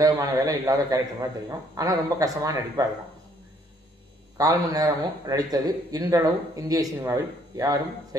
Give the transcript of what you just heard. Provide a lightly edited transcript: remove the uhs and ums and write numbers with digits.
விதமான வேலை இல்லாத கேரக்டர் மாதிரி தெரியும். ஆனால் ரொம்ப கஷ்டமான நடிப்பு அதுதான். கால் மணி நேரமும் நடித்தது இன்றளவும் இந்திய சினிமாவில் யாரும்.